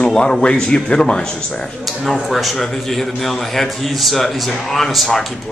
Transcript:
In a lot of ways, he epitomizes that. No question. I think you hit the nail on the head. He's an honest hockey player.